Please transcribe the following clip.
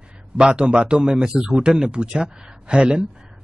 बातों बातों में मिसेस हूटन ने पूछा, हेलन,